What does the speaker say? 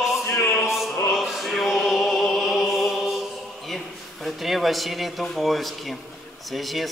И протоиерей Василий Дубовский в связи